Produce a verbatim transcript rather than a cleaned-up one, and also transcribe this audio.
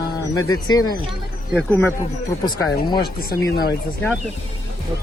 Медицини, яку ми пропускаємо. Можете самі навіть засняти.